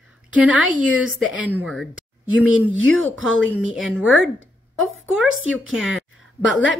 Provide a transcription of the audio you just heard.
Can I use the N-word? You mean you calling me N-word? Of course you can. But let